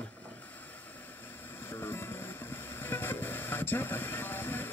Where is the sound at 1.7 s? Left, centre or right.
Left.